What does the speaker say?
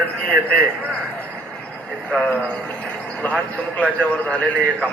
येथे एक लहान चिमुकल्याच्यावर झालेले एक.